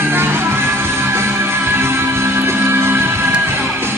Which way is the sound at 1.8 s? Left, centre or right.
Right.